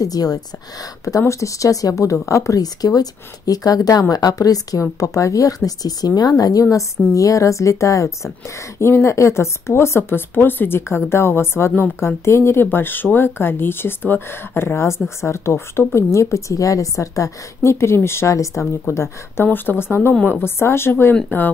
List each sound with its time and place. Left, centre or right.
0.0 s speech: left
1.0 s speech: left
7.2 s speech: left
18.9 s speech: left